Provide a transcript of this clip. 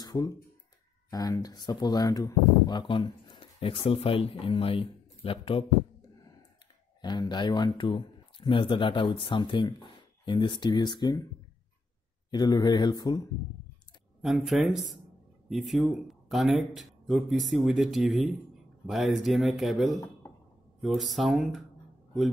Useful. And suppose I want to work on Excel file in my laptop and I want to match the data with something in this TV screen, it will be very helpful. And friends, if you connect your PC with a TV via HDMI cable, your sound will